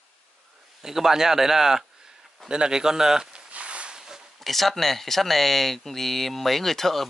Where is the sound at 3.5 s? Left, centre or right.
Right.